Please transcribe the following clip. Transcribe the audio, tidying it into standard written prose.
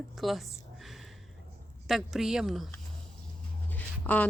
Клас. Так приємно. А